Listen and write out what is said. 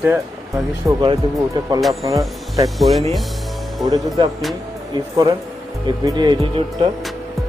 আপনাকে শো করে দেবো, ওটা করলে আপনারা টাইপ করে নিয়ে ওটা যদি আপনি ইউজ করেন এই ভিডিও এডিটরটা।